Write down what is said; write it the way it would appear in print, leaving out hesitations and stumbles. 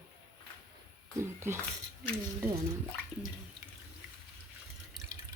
Okay, വീട് കാണാം.